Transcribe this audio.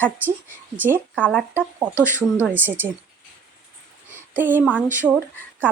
দেখাচ্ছি যে কালারটা কত সুন্দর এসেছে। তো এই মাংসর।